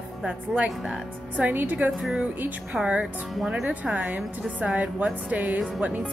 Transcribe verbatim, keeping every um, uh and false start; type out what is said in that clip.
That's like that. So I need to go through each part one at a time to decide what stays, what needs